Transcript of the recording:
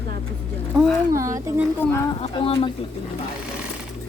Tapos dyan. Oo nga, tignan ko nga. Ako nga magtitingin.